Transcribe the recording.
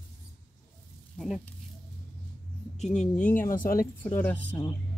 Olha, pequenininha, mas olha que floração.